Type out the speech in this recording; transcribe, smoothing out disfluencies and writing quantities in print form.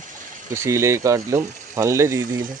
കൃഷിയിലേക്കാട്ടിലും നല്ല രീതിയിൽ.